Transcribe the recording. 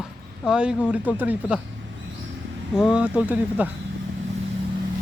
아이고, 우리 똘똘이 이쁘다. 똘똘이 이쁘다.